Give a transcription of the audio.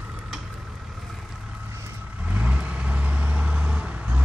(no speech)